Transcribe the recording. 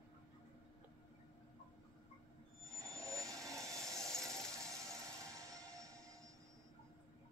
(no speech)